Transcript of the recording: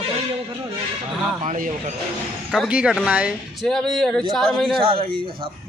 हाँ। कब की घटना है? अभी 4 महीने।